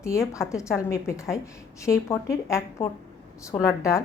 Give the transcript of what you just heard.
দিয়ে ভাতের চাল মেপে খাই, সেই পটের এক পট ছোলার ডাল।